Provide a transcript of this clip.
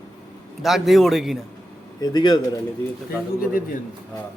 দাগ দিয়ে ওড়ে কিনা। এদিকে ধরেন, এদিকে তো ফেসবুকে দিয়ে দিন। হ্যাঁ।